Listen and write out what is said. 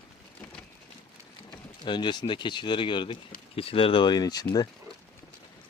Öncesinde keçileri gördük. Keçiler de var yine içinde.